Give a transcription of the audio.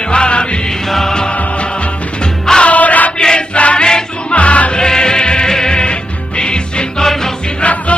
Va la vida. Ahora piensan en su madre y sin dono, sin razón.